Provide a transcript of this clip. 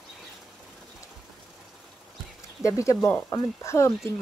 เดี๋ยวบีจะบอกว่ามันเพิ่มจริง